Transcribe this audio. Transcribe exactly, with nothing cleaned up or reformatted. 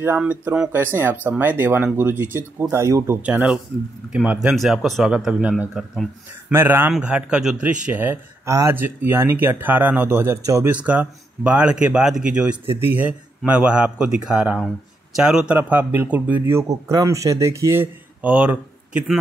राम मित्रों, कैसे हैं आप सब। मैं देवानंद गुरुजी चित्रकूट यूट्यूब चैनल के माध्यम से आपका स्वागत अभिनंदन करता हूं। मैं राम घाट का जो दृश्य है आज यानी कि अठारह नौ दो हज़ार चौबीस का बाढ़ के बाद की जो स्थिति है मैं वह आपको दिखा रहा हूं। चारों तरफ आप बिल्कुल वीडियो को क्रम से देखिए और कितना।